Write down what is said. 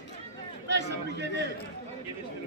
Μέσα πήγαινε!